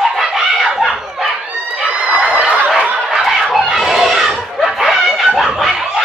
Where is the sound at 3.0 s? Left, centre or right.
Centre.